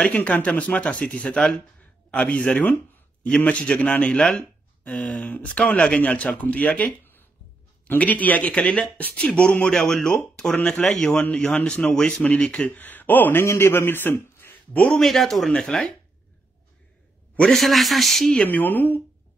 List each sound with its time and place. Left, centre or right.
0.1 s speech: left
9.8 s speech: centre
12.2 s speech: left
13.4 s a man's voice: left
14.4 s a sound: left
14.9 s speech: centre
17.6 s speech: centre
18.4 s speech: left